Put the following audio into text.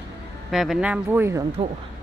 Về Việt Nam vui hưởng thụ.